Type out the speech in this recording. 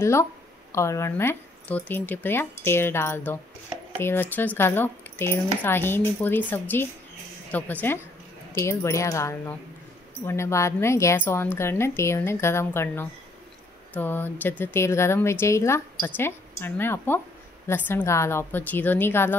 लो और वण में 2-3 टिपरिया तेल डाल दो। तेल अच्छो से घालो, तेल में आही नी पूरी सब्जी, तो पछे तेल बढ़िया घालनो। वने बाद में गैस ऑन करने तेल ने गरम करनो। तो जद तेल गरम वे जाइला पछे अणमें आपो लसण घालो, आपो जीरो नी घालो।